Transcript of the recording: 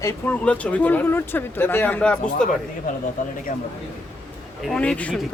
এই ফুলগুলোর ছবি তোলা, ফুলগুলোর ছবি তোলা, যাতে আমরা বুঝতে পারি। দিকে ভালো দাও, তাহলে এটা ক্যামেরা। অনেক সুন্দর।